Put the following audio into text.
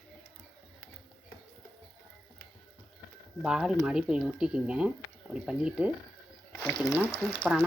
பால் மாதிரி போய் உருட்டிக்கிங்க. அப்படி பண்ணிக்கிட்டு பார்த்திங்கன்னா சூப்பரான.